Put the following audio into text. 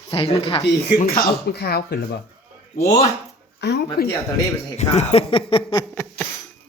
ใส่มึงขาว พี่คือเก่า มึงขาวขึ้นแล้วบ่ โว้ย เอ้า มาเที่ยวทะเลไปใส่ขาว